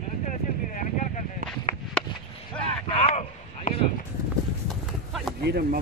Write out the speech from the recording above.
జీరమ్మ.